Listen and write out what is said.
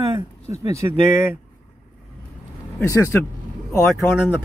It's just been sitting there. It's just an icon in the